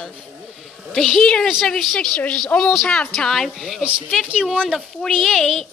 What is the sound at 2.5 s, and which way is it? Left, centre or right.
Speech, left.